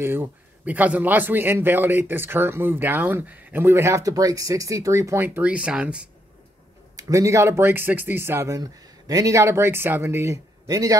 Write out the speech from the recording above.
Because unless we invalidate this current move down, and we would have to break 63.3 cents, then you got to break 67, then you got to break 70, then you got